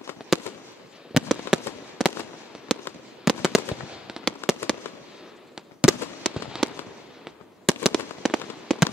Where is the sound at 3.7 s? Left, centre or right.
Centre.